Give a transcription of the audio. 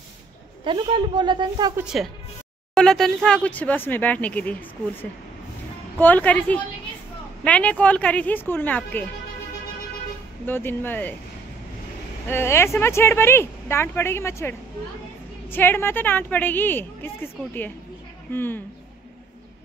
तनु कल बोला तो नहीं था कुछ, बोला तो नहीं था कुछ बस में बैठने के लिए स्कूल से? कॉल करी थी मैंने, कॉल करी थी स्कूल में आपके 2 दिन में। ऐसे मत छेड़ परी, डांट पड़ेगी, मत छेड़, छेड़ मत, डांट पड़ेगी। किसकी स्कूटी है?